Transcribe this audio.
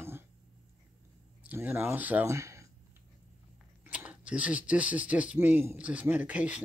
You know, so this is just me, this medication.